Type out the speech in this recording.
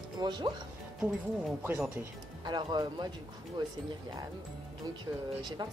Bonjour. Pouvez-vous vous présenter? Alors moi du coup c'est Myriam, donc j'ai